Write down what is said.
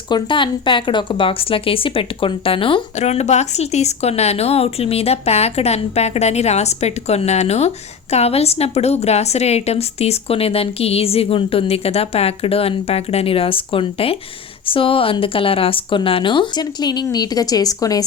చేసుకుంటా అన్ప్యాక్డ్ ఒక బాక్స్లోకి వేసి పెట్టుకుంటాను. 2 బాక్సులు తీసుకున్నాను. అవుట్ల మీద ప్యాక్డ్ అన్ప్యాక్డ్ అని రాసి పెట్టుకున్నాను. కావలసినప్పుడు గ్రాసరీ ఐటమ్స్ తీసుకునేదానికి ఈజీగా ఉంటుంది కదా ప్యాక్డ్ అన్ప్యాక్డ్ అని రాసుకుంటే. సో అందుకలా రాసుకున్నాను. కిచెన్ క్లీనింగ్ నీట్గా చేసుకునే.